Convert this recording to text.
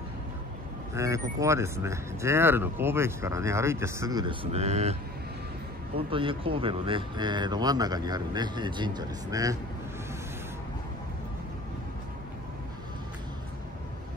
ここはですね、JR の神戸駅からね、歩いてすぐですね。本当に神戸のね、ど真ん中にあるね、神社ですね。